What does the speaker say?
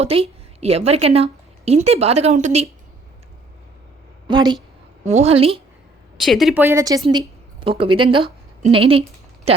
పోతే ఎవరికైనా ఇంతే బాధగా ఉంటుంది. వాడి ఊహల్ని చెదిరిపోయేలా చేసింది ఒక విధంగా నేనే.